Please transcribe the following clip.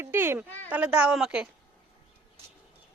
ডিম? তাহলে দাও আমাকে।